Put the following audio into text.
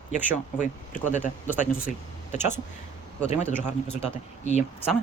Якщо ви прикладете достатньо зусиль та часу, ви отримаєте дуже гарні результати. І саме